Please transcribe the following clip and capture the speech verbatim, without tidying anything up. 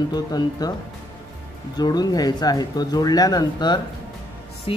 तंतोतंत जोडून घ्यायचा आहे. तो जोडल्यानंतर सी.